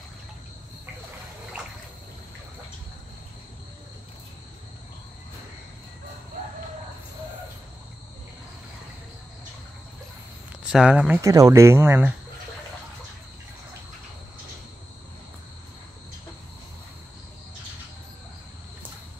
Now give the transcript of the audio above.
Sợ là mấy cái đồ điện này nè.